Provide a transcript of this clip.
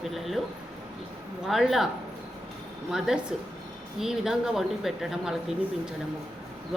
పిల్లలు వాళ్ళ మదర్స్ ఈ విధంగా వండి పెట్టడం, వాళ్ళకి తినిపించడము.